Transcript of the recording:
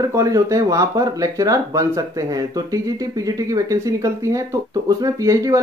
College होते हैं वहां पर लेक्चरर बन सकते हैं। तो टीजीटी पीजीटी की वैकेंसी निकलती है तो उसमें पीएचडी वाले।